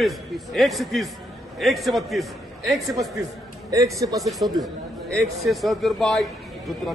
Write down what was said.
130, 132, 135, 135, 137, 137 रुपये.